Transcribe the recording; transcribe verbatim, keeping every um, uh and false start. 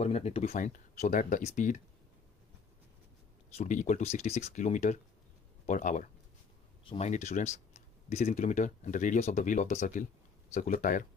Per minute need to be found so that the speed should be equal to sixty-six kilometer per hour. So mind it students, this is in kilometer and the radius of the wheel of the circle circular tire.